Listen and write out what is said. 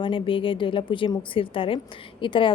ಬೇಗ ಎದ್ದು ಎಲ್ಲ ಪೂಜೆ ಮುಗಿಸಿರ್ತಾರೆ. ಈ ಥರ.